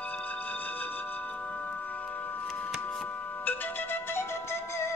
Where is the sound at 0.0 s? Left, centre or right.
Left.